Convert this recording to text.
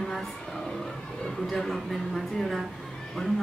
को डेभलपमेन्टमा चाहिँ एउटा भनौँ न।